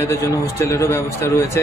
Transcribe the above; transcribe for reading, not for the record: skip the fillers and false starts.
জন্য হোস্টেলেরও ব্যবস্থা রয়েছে।